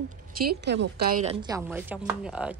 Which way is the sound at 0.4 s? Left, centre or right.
Right.